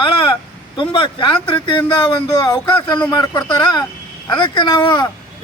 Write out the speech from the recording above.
ಭಾಳ ತುಂಬ ಶಾಂತ ರೀತಿಯಿಂದ ಒಂದು ಅವಕಾಶವನ್ನು ಮಾಡಿಕೊಡ್ತಾರೆ. ಅದಕ್ಕೆ ನಾವು.